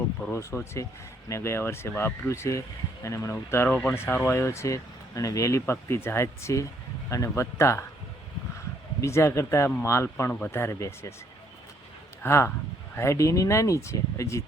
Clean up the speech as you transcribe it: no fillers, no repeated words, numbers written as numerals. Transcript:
ભરોસો છે. મેં ગયા વર્ષે વાપર્યું છે અને મને ઉતારો પણ સારો આવ્યો છે અને વહેલી પાકતી જાત છે અને વત્તા બીજા કરતાં માલ પણ વધારે બેસે છે. હા, હાઈટ એની નાની છે હજી.